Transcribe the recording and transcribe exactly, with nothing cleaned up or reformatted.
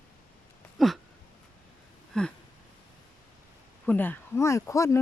พุ่นน่ะห้อยคน